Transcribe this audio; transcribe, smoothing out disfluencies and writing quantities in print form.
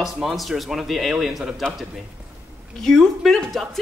Monster is one of the aliens that abducted me. You've been abducted?